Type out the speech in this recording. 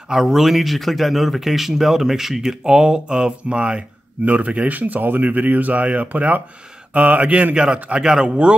I really need you to click that notification bell to make sure you get all of my notifications, all the new videos I put out. Again, I got a